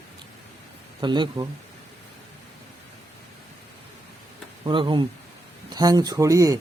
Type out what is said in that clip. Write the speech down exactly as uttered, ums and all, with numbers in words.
তা লেখো, ওরকম ঠ্যাং ছড়িয়ে।